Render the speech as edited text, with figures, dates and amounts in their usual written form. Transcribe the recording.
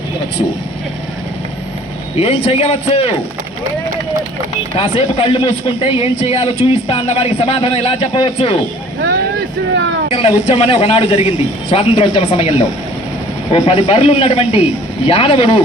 చేయవచ్చు. ఏం చెయ్యవచ్చు? కాసేపు కళ్ళు మూసుకుంటే ఏం చేయాలో చూపిస్తా అన్న వారికి సమాధానం ఎలా చెప్పవచ్చు? ఉద్యమం అనే ఒకనాడు జరిగింది స్వాతంత్రోద్యమ సమయంలో. ఓ 10 బర్రెలు ఉన్నటువంటి యాదవుడు.